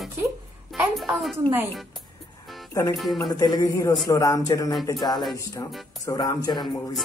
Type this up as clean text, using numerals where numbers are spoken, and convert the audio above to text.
కి హెల్ప్ అవుతున్నాయి. తనకి మన తెలుగు హీరోస్ లో రామ్ చరణ్ అంటే చాలా ఇష్టం. So Ram Charan movies.